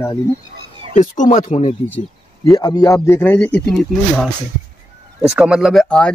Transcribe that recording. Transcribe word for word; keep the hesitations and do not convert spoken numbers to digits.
नाली में, इसको मत होने दीजिए। ये अभी आप देख रहे हैं जी इतनी इतनी घास है, इसका मतलब है आज।